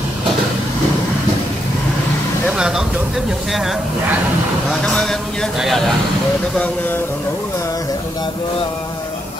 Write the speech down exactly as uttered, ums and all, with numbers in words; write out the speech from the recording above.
Em là tổ trưởng tiếp nhận xe hả? Dạ. À, cảm ơn em luôn nha. Dạ dạ dạ. Rồi, cảm ơn đội ngũ hiệp Honda của.